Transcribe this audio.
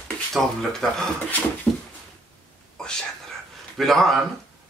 De luktar. Och känner du? Vill du ha en?